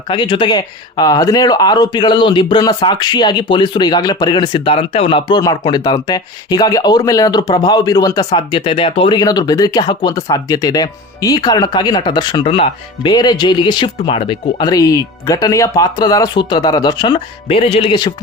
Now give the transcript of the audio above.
ಹಾಗೆ ಜೊತೆಗೆ 17 ಆರೋಪಿಗಳಲ್ಲೂ ಒಂದಿಬ್ಬರನ್ನ ಸಾಕ್ಷಿಯಾಗಿ ಪೊಲೀಸರು ಈಗಾಗಲೇ ಪರಿಗಣಿಸಿದ್ದಾರಂತೆ, ಅವ್ರನ್ನ ಅಪ್ರೂವ್ ಮಾಡ್ಕೊಂಡಿದ್ದಾರಂತೆ. ಹೀಗಾಗಿ ಅವ್ರ ಮೇಲೆ ಏನಾದರೂ ಪ್ರಭಾವ ಬೀರುವಂತ ಸಾಧ್ಯತೆ ಇದೆ ಅಥವಾ ಅವರಿಗೆ ಏನಾದರೂ ಬೆದರಿಕೆ ಹಾಕುವಂತ ಸಾಧ್ಯತೆ ಇದೆ. ಈ ಕಾರಣಕ್ಕಾಗಿ ನಟ ದರ್ಶನ್ರನ್ನ ಬೇರೆ ಜೈಲಿಗೆ ಶಿಫ್ಟ್ ಮಾಡಬೇಕು. ಅಂದ್ರೆ ಈ ಘಟನೆಯ ಪಾತ್ರಧಾರ ಸೂತ್ರಧಾರ ದರ್ಶನ್ ಬೇರೆ ಜೈಲಿಗೆ ಶಿಫ್ಟ್.